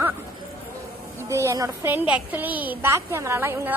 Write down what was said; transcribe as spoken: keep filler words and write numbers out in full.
இது என்னோட friend. Actually back கேமராலாம் இவங்க.